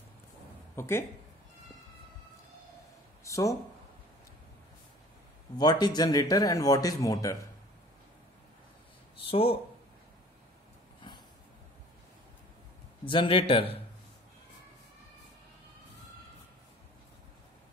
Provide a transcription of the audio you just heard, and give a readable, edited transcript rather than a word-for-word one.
Okay, so what is generator and what is motor? So generator.